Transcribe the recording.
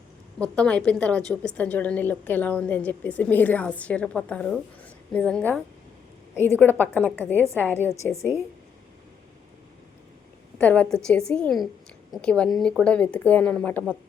మొత్తం అయిపోయిన తర్వాత చూపిస్తాను చూడండి లుక్ ఎలా ఉంది అని చెప్పేసి, మీరు ఆశ్చర్యపోతారు నిజంగా. ఇది కూడా పక్కనక్కదే శారీ వచ్చేసి. తర్వాత వచ్చేసి ఇంక ఇవన్నీ కూడా వెతికాను అనమాట. మొత్తం.